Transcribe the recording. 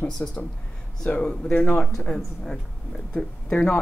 System. So they're not.